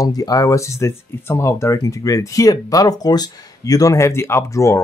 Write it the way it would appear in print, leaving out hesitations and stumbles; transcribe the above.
On the iOS is that it's somehow directly integrated here, but of course you don't have the app drawer.